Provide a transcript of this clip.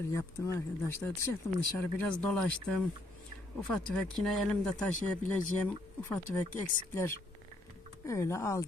Yaptım arkadaşlar. Çıktım dışarı, biraz dolaştım. Ufak tefek yine elimde taşıyabileceğim ufak tefek eksikler öyle aldım.